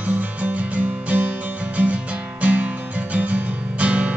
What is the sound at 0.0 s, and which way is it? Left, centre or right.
Music, right.